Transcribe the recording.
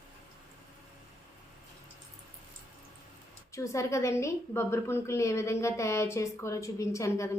చూసారు కదండి, బొబ్బరి పునుకుల్ని ఏ విధంగా తయారు చేసుకోవాలో చూపించాను కదా.